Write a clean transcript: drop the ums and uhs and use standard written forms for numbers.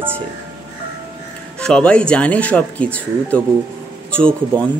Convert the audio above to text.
সবাই জানে সব কিছু, তবু চোখ বন্ধ।